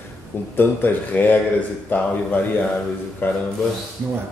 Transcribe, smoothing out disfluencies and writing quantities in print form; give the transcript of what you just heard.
Com tantas regras e tal, e variáveis e caramba. Não é.